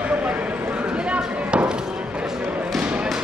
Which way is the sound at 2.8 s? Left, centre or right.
Right.